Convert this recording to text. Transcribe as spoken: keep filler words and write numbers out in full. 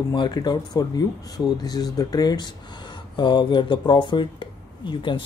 Mark it out for you. So this is the trades uh, where the profit you can.